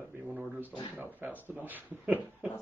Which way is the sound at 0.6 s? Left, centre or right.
Right.